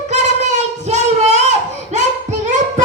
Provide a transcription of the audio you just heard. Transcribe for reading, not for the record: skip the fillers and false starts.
கடமையை செய்வோம். வெற்றி.